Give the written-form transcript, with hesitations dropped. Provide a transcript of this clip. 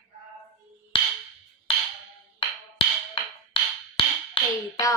Theta.